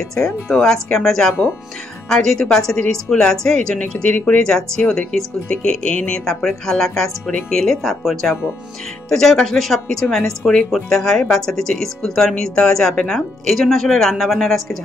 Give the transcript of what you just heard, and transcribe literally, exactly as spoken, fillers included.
তো আজকে আমরা যাব। আর যেহেতু বাচ্চাদের স্কুল আছে এই জন্য একটু দেরি করে যাচ্ছি, ওদেরকে স্কুল থেকে এনে তারপরে খালা কাজ করে গেলে তারপর যাব। তো যাই হোক, আসলে সব কিছু ম্যানেজ করেই করতে হয়, বাচ্চাদের যে স্কুল তো আর মিস দেওয়া যাবে না, এই জন্য আসলে রান্নাবান্নার আজকে।